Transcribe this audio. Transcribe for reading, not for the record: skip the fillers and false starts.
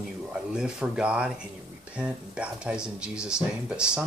You live for God and you repent and baptize in Jesus' name, but some